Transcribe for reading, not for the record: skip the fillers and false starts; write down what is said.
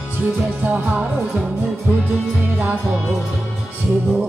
집에서 하루 종일 꾸준히라고.